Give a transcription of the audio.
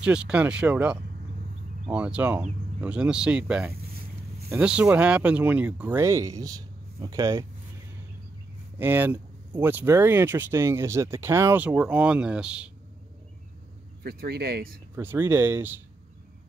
Just kind of showed up on its own. It was in the seed bank. And this is what happens when you graze, okay? And what's very interesting is that the cows were on this for 3 days. For 3 days.